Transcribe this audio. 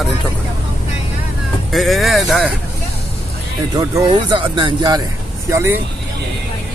တယ်ထွက်ပါအေးအေးဒါဒေါ်ဥစားအတန်ကြားတယ်ဆရာလေး။